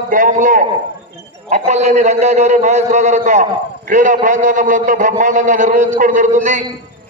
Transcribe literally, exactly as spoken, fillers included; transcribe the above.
గ్రామంలో అప్పలనేని రంగా గారు, నాగేశ్వరరావు గారి యొక్క క్రీడా ప్రాంగణంలో ఎంతో బ్రహ్మాండంగా నిర్వహించుకోవడం జరుగుతుంది.